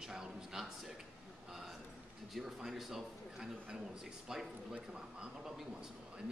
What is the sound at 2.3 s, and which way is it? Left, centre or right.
Speech, centre.